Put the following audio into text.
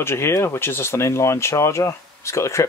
Charger here, which is just an inline charger. It's got the correct